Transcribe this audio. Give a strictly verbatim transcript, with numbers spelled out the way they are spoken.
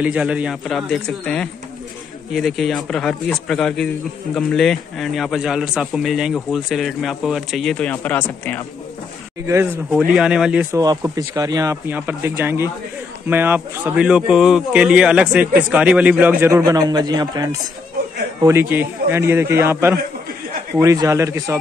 झालर यहाँ पर आप देख सकते हैं। ये देखिए यहाँ पर हर इस प्रकार के गमले एंड यहाँ पर झालर्स आपको मिल जाएंगे होलसेल रेट में। आपको अगर चाहिए तो यहाँ पर आ सकते हैं आप। गाइस होली आने वाली है, सो आपको पिचकारियाँ आप यहाँ पर दिख जाएंगी। मैं आप सभी लोगों के लिए अलग से एक पिचकारी वाली ब्लॉग जरूर बनाऊंगा। जी हाँ फ्रेंड्स, होली की। एंड ये देखिए यहाँ पर पूरी झालर की शॉप।